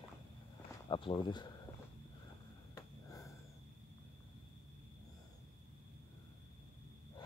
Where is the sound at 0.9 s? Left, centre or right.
Centre.